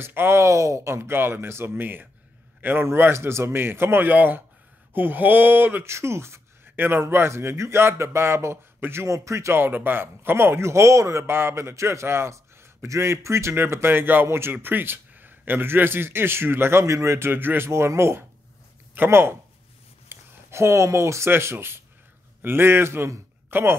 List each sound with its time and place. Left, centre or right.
0.0 s speech: right
0.4 s a man's voice: right
5.9 s a man's voice: right
9.5 s a man's voice: right
16.8 s speech: right
17.3 s speech: right
17.6 s a man's voice: right
20.1 s a sound: right
21.3 s a man's voice: right
23.5 s speech: right